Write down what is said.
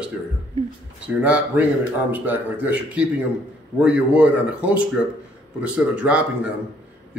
Area. So you're not bringing the arms back like this. You're keeping them where you would on a close grip, but instead of dropping them,